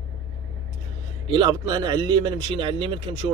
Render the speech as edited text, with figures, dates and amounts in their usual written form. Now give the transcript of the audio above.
الا هبطنا هنا على اليمين، مشينا على اليمين كنمشيو.